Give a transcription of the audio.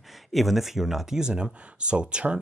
even if you're not using them. So turn